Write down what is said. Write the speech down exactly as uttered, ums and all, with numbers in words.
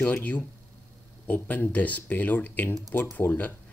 Sure you open this payload input folder.